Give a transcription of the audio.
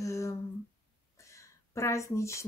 Праздничный.